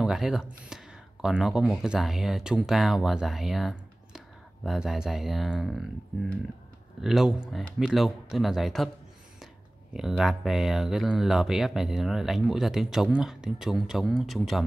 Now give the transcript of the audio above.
Gạt hết rồi. Còn nó có một cái giải trung cao và giải low, mid low, tức là giải thấp. Gạt về cái LPF này thì nó đánh mũi ra tiếng trống, tiếng trung trống trung trầm.